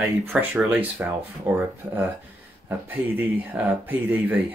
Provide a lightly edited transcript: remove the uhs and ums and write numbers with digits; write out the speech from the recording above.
A pressure release valve, or a PDV.